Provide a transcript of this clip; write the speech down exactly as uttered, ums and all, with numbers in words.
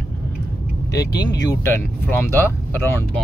Taking U-turn from the roundabout.